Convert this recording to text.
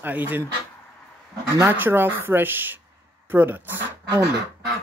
Are eating natural, fresh products only.